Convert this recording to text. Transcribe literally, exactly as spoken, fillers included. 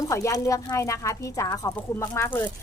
ขออนุญาตเลือกให้นะคะ พี่จ๋าขอบพระคุณมากๆเลย